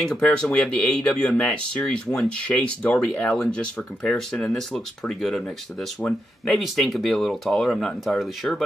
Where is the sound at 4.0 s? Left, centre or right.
Centre.